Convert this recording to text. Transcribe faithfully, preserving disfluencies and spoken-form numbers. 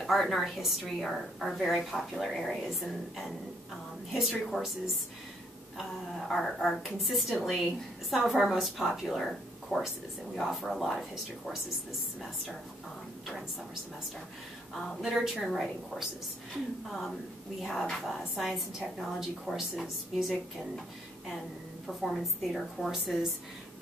Art and art history are, are very popular areas, and, and um, history courses uh, are, are consistently some of our most popular courses, and we offer a lot of history courses this semester, um, during the summer semester. Uh, literature and writing courses. Mm-hmm. Um, we have uh, science and technology courses, music and, and performance theater courses.